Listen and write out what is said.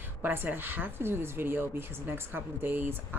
But I said I have to do this video because the next couple of days